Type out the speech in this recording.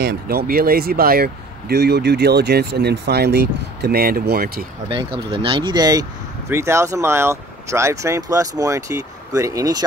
Don't be a lazy buyer. Do your due diligence, and then finally demand a warranty. Our van comes with a 90-day, 3,000 mile drivetrain plus warranty. Go to any shop.